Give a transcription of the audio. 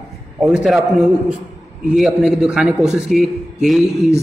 और इस तरह अपने ये अपने को दिखाने की कोशिश की कि।